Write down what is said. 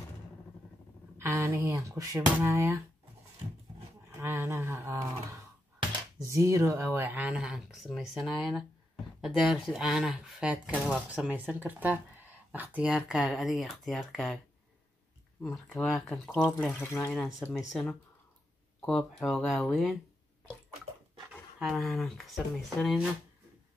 Caanihii aan ku shubanayaa, caanaha oo zero ah waay caanaha aan ka sameysanayana. Haddaa rabtid caanaha fat kale waa ku sameysan kartaa, ikhtiyaarkaaga, adiga ikhtiyaarkaaga. Marka waa kan, koob leen rabnaa inaan sameysano, koob xoogaa weyn halahanaan ka sameysanaynaa.